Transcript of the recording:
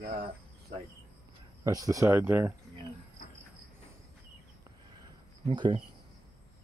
The side. That's the side there. Yeah. Okay.